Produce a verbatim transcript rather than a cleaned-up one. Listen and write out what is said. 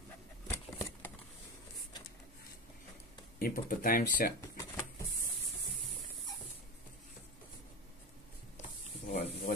И попытаемся... Вот, вот.